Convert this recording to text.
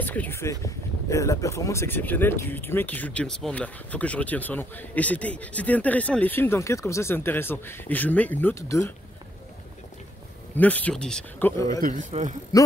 Qu'est-ce que tu fais? La performance exceptionnelle du mec qui joue James Bond là. Faut que je retienne son nom. Et c'était intéressant, les films d'enquête comme ça, c'est intéressant. Et je mets une note de 9 sur 10. T'as vu ça? Non.